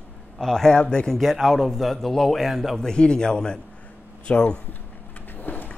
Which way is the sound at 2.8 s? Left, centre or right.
Centre.